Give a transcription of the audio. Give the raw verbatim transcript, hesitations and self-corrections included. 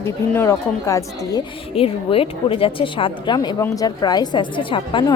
বিভিন্ন রকম কাজ দিয়ে। এর ওয়েট পড়ে যাচ্ছে সাত গ্রাম এবং যার প্রাইস আসছে ছাপ্পান্ন।